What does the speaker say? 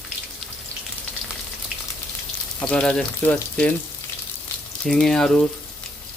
আপনারা দেখতে পাচ্ছেন ঝিঙে আলুর।